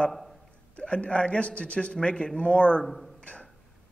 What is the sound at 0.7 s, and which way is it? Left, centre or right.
A man's voice, left.